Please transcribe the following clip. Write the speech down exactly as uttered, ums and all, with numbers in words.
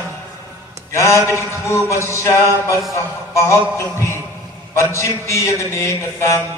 Ya kejikmu basisya bahok jumpi pancipti ya kene kakam.